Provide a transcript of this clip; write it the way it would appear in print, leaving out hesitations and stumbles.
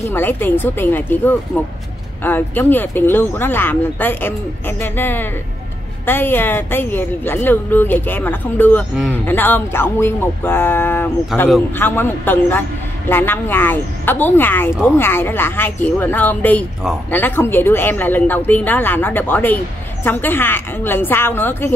Nhưng mà lấy tiền, số tiền là chỉ có một giống như là tiền lương của nó làm là tới em nó tới về lãnh lương đưa về cho em mà nó không đưa. Là nó ôm trọn nguyên một tuần, không phải một tuần thôi, là 5 ngày, ở 4 ngày, 4 ngày đó là 2 triệu là nó ôm đi. Là nó không về đưa em, là lần đầu tiên đó là nó đã bỏ đi. Xong cái hai lần sau nữa cái.